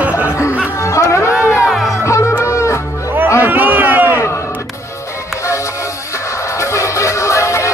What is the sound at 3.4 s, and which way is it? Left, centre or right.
Run, right.